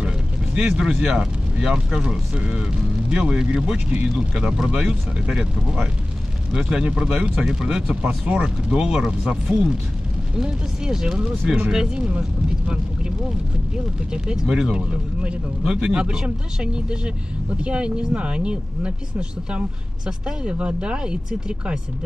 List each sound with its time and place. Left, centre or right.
0.6 s speech: centre
14.1 s speech: centre